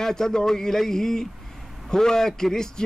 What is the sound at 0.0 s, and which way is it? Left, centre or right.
Speech, centre.